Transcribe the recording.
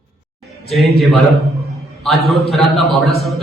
જય હિન્દ, જય ભારત. આજ રોજ થરાદના બાવળાસણ.